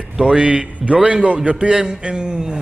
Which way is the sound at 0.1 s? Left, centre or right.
Right.